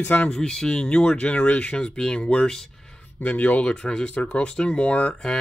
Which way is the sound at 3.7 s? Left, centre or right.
Centre.